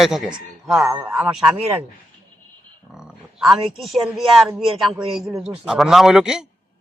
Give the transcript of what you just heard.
থাকেন? হ্যাঁ, আমার স্বামীর আমি। আমি কিসেন দিয়ে আর বিয়ের কাম করে এইগুলো জুড়ছি। আপনার নাম হইলো কি?